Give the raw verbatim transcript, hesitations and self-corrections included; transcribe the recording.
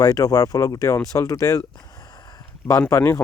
প্ৰবাহিত হোৱাৰ ফলত গোটেই অঞ্চলটোতে বানপানীৰ।